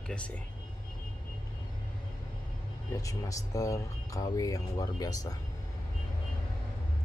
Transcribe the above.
Oke sih. Yachtmaster KW yang luar biasa.